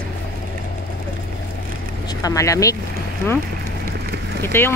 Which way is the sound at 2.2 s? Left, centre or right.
Centre.